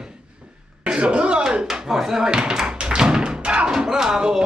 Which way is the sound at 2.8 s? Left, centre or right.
Right.